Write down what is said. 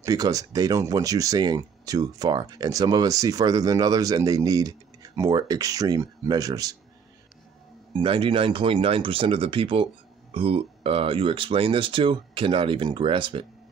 Because they don't want you seeing too far. And some of us see further than others, and they need more extreme measures. 99.9% of the people who you explain this to cannot even grasp it.